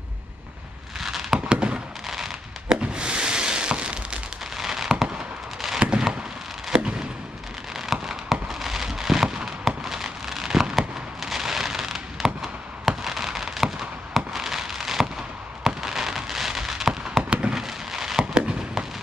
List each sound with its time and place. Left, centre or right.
0.9 s fireworks: centre
1.5 s fireworks: right
2.0 s fireworks: centre
2.9 s a sound: right
4.6 s fireworks: centre
5.8 s fireworks: right
7.7 s fireworks: centre
17.2 s fireworks: right
17.6 s a sound: centre
18.2 s fireworks: right